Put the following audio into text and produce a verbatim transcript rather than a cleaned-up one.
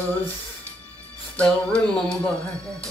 Still remember.